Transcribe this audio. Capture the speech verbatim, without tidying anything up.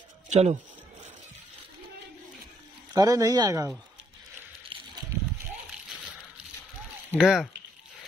चलो, अरे नहीं आएगा अब, गया।